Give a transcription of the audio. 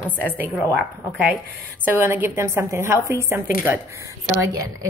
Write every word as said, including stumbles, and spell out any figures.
As they grow up, okay? So we're gonna give them something healthy, something good. So again,